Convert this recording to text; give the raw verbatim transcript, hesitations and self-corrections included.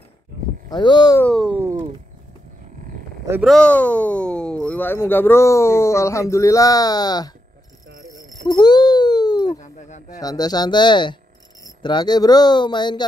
Ayo. Eh bro, iwake munggah bro. Alhamdulillah. Uhuh. Santai-santai. Santai-santai. Trake bro, mainkan.